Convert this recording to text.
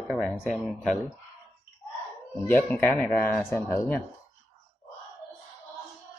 Các bạn xem thử. Mình vớt con cá này ra xem thử nha.